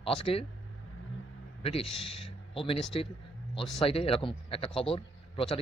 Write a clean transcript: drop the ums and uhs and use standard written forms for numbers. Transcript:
আজকে British home মিনিস্ট্রির ওয়েবসাইটে এরকম একটা খবর প্রচারিত।